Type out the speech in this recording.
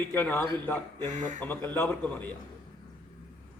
ാവില്ല എന്ന് നമുക്കെല്ലാവർക്കും അറിയാം.